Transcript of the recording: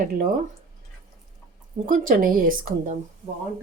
ఇంకొంచెం నెయ్యి వేసుకుందాం, బాగుంటుంది.